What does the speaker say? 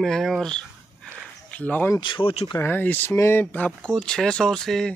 में है और लॉन्च हो चुका है। इसमें आपको 600 से।